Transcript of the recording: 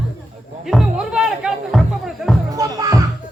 இன்னும் ஒரு வார காலத்தில் கப்பப்பணம் செலுத்த வேண்டும்.